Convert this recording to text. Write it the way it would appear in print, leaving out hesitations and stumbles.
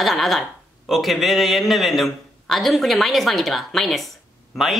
அதான் அதான். ஓகே, வேற என்ன வேணும்? அதுவும் கொஞ்சம் மைனஸ் வாங்கிட்டு வா. மைனஸ்.